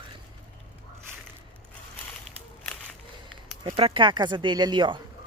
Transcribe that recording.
É pra cá a casa dele ali, ó.